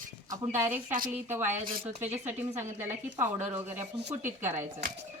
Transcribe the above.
आपण डायरेक्ट टाकली तर वाया जातो. त्याच्यासाठी मी सांगितलेलं की पावडर वगैरे आपण कुटीत करायचं.